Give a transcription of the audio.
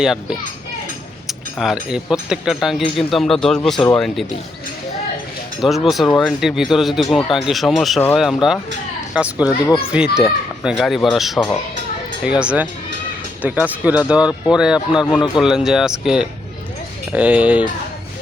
আটবে। আর এই প্রত্যেকটা টাঙ্কি কিন্তু আমরা 10 বছর ওয়ারেন্টি দিই। 10 বছর ওয়ারেন্টির ভিতরে যদি কোনো টাঙ্কি সমস্যা হয়, আমরা কাজ করে দিব ফ্রিতে, আপনার গাড়ি ভাড়া সহ, ঠিক আছে? তো কাজ করে দেওয়ার পরে আপনার মনে করলেন যে আজকে এই।